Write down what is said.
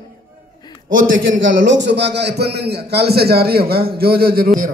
O taken kala Lok Sabha ka appointment kal se jari hoga, jo jo jarur.